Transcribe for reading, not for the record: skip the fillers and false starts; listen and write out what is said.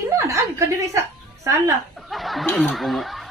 Na, naagi ka diri sa sala. Di man ko mo.